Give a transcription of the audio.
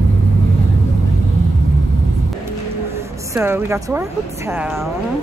So we got to our hotel.